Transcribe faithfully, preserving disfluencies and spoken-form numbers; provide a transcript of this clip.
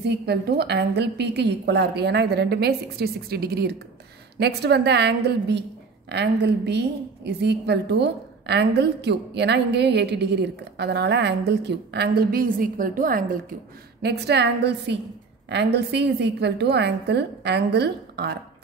Equal to angle பிக்கு ஈக்குவலாக இருக்குது. ஏன்னா இது ரெண்டுமே sixty sixty degree இருக்குது. நெக்ஸ்ட் வந்து angle B angle B is equal to angle Q. ஏன்னா இங்கேயும் எயிட்டி டிகிரி இருக்குது. அதனால் angle Q angle B is equal to angle Q. Next angle C angle C is equal to angle angle R.